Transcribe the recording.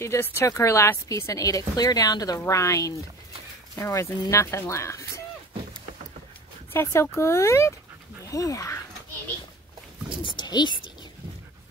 She just took her last piece and ate it clear down to the rind. There was nothing left. Is that so good? Yeah. It's tasty.